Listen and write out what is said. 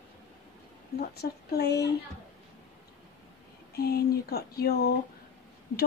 Lots of play. And you got your